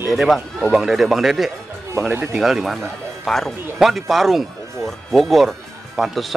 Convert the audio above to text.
Dede, Bang. Oh, Bang Dede, Bang Dede. Bang Dede tinggal di mana? Parung. Wah, di Parung. Bogor. Bogor. Pantesan.